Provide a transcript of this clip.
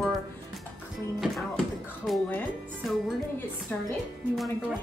Cleaning out the colon. So we're gonna get started. You wanna go